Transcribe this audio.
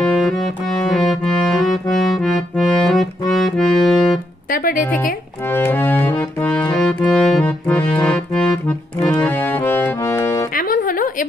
তারপর রে থেকে এমন হলো।